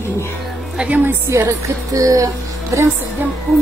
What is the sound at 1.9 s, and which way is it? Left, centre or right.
Speech, right.